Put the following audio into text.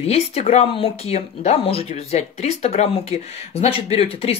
200 грамм муки, да, можете взять 300 грамм муки. Значит, берете 300